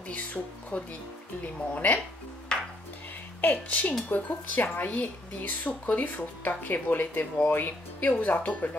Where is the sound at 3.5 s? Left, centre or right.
Left.